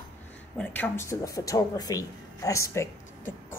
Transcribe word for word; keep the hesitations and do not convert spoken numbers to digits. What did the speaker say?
When it comes to the photography aspect, the